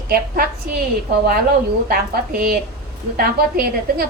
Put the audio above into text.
เก็บผักชีเพราะว่าเราอยู่ต่างประเทศ อยู่ต่างประเทศถึง